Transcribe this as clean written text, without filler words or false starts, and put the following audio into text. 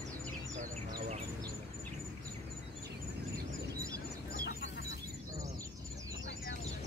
Parang hahawakan mo muna.